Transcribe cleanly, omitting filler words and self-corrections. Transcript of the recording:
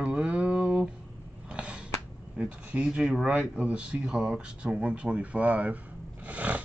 It's KJ Wright of the Seahawks to 125.